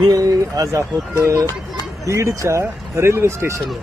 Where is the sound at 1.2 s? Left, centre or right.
Right.